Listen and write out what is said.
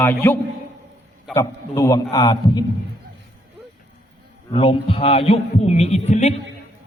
ยุกับดวงอาทิตย์ ลมพายุผู้มีอิทธิฤทธิ์